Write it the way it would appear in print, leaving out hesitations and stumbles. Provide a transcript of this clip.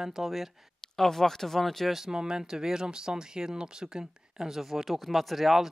Alweer. Afwachten van het juiste moment, de weersomstandigheden opzoeken enzovoort. Ook het materiaal.